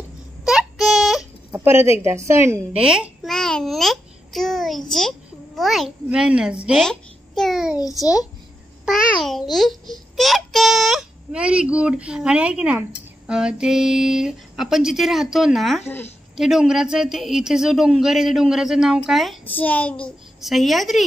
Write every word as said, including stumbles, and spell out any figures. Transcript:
Thursday. परत एकदा Sunday. Monday, Tuesday, Wednesday. Thursday, Friday, Saturday. Very good. आणि ऐक ना, अं, ते आपण जिथे राहतो ना, ते डोंगराचं, ते इथे जो डोंगर आहे, ते डोंगराचं नाव काय? Shelly. Sahyadri.